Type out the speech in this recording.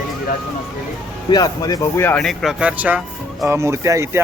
विराजमान असलेली. आतमध्ये बघूया, अनेक प्रकारच्या मूर्त्या इथे.